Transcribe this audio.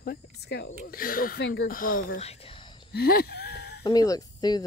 It's got little finger clover. Oh my God. Let me look through.